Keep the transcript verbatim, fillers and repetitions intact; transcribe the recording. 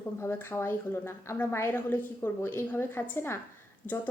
এরকমভাবে খাওয়াই হলো না। আমরা মায়েরা হলে কি করব, এইভাবে খাচ্ছে না, যত।